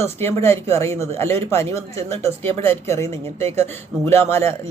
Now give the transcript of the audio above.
Test ചെയ്യുമ്പോഴായിരിക്കും അറിയുന്നത്. അല്ലെ ഒരു പനി വന്ന് ചെന്ന് ടെസ്റ്റ് ചെയ്യുമ്പോഴായിരിക്കും അറിയുന്നത് ഇങ്ങനത്തെയൊക്കെ നൂലാമാല.